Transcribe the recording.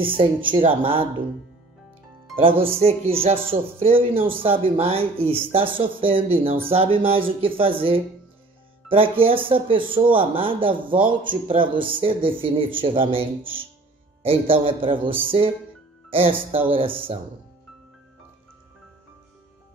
Sentir amado. Para você que já sofreu e não sabe mais, e está sofrendo e não sabe mais o que fazer, para que essa pessoa amada volte para você definitivamente. Então é para você esta oração.